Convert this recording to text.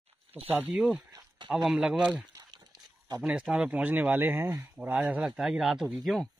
तो साथियों अब हम लगभग अपने स्थान पर पहुंचने वाले हैं और आज ऐसा लगता है कि रात होगी, क्यों?